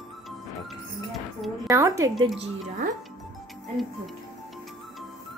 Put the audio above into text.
Okay. Now take the jeera and put.